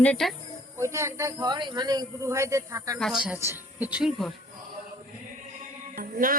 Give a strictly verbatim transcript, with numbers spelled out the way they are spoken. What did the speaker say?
এটা ওইটা একটা ঘর, মানে গুরু ভাইদের থাকার ঘর। আচ্ছা আচ্ছা, প্রচুর ঘর। না।